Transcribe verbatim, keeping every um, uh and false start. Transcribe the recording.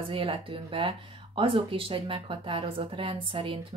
Az életünkbe, azok is egy meghatározott rend szerint.